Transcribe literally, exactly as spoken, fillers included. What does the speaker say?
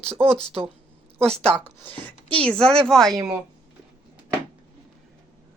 Оцту. Ось так. І заливаємо.